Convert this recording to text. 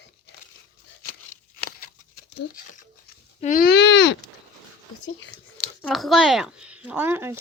뭐지? 아, 그거예요.